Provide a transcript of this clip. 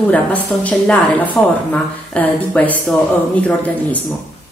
Bastoncellare la forma di questo microrganismo.